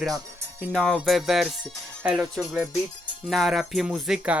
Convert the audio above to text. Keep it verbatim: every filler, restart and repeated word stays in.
Rap i nowe wersy, elo ciągle beat, na rapie muzyka.